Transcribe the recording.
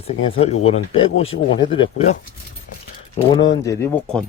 발생해서 요거는 빼고 시공을 해드렸고요. 요거는 이제 리모컨.